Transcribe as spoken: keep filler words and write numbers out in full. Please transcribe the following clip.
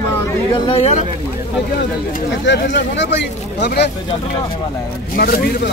कमाल दी गल है यार। कितने फिरना सोने भाई? हाँ वीरे, मटर बीस रुपए।